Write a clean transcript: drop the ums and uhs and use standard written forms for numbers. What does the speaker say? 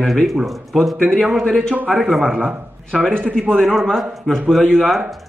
El vehículo. Tendríamos derecho a reclamarla. Saber este tipo de norma nos puede ayudar.